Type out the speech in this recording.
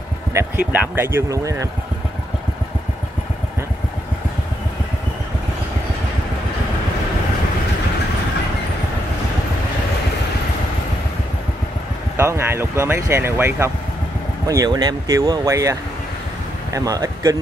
Đẹp khiếp đảm đại dương luôn ấy anh em. Tối ngày lục mấy xe này quay không? Có nhiều anh em kêu quay MX King.